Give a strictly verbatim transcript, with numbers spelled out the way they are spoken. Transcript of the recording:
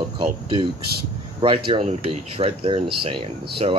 Called Duke's, right there on the beach, right there in the sand. So.